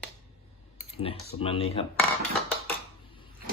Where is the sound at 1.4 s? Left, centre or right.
Centre.